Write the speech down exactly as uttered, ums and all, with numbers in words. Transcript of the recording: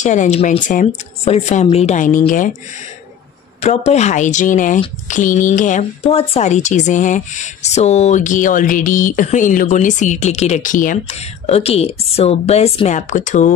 Arrangements हैं, full family dining है, proper hygiene है, क्लीनिंग है, बहुत सारी चीज़ें हैं। सो, ये ऑलरेडी इन लोगों ने सीट लेके रखी है। ओके, सो बस मैं आपको थोड़ा।